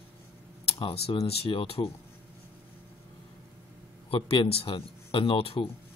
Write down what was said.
好，7/4 O2 会变成 NO2。